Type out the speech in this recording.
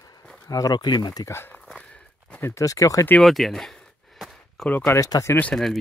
Agroclimática. Entonces, ¿qué objetivo tiene? Colocar estaciones en el